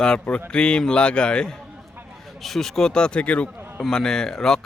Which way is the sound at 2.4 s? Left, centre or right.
Centre.